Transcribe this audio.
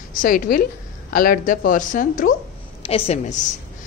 So it will alert the person through SMS.